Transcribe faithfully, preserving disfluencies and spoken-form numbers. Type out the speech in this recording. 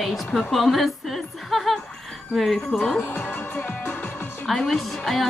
Stage performances. Very cool. I wish I